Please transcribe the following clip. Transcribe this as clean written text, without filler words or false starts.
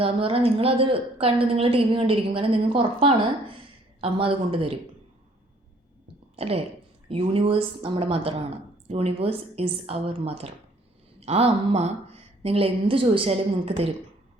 എന്ന് പറഞ്ഞാൽ നിങ്ങളത് കണ്ട് നിങ്ങൾ TV കണ്ടിരിക്കും. കാരണം നിങ്ങൾക്ക് ഉറപ്പാണ് അമ്മ അത് കൊണ്ടുതരും, അല്ലേ? യൂണിവേഴ്സ് നമ്മുടെ മദറാണ്. Universe is our mother. ആ അമ്മ നിങ്ങൾ എന്ത് ചോദിച്ചാലും നിങ്ങൾക്ക് തരും.